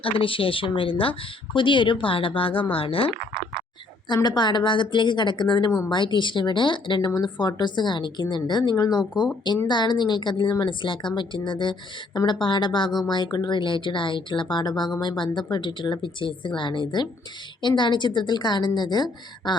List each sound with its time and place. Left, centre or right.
0.2 s speech: left
4.1 s a woman's voice: left
5.9 s speech: left
7.0 s a woman's voice: left
8.7 s speech: left
9.6 s a woman's voice: left
12.1 s a woman's voice: left